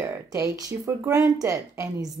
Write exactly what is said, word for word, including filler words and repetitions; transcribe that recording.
Takes you for granted and is